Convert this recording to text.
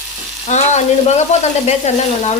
నేను బంగపోతుంటే బేచన్నా నువ్వు.